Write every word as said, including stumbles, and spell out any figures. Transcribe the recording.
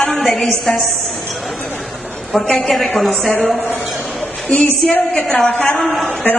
De listas, porque hay que reconocerlo, y hicieron que trabajaron, pero